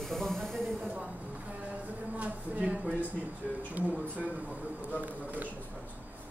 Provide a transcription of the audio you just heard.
Дельтабанк. АТ «Дельтабанк». Зокрема, це Тоді поясніть, чому ви це не могли подати на першу інстанцію?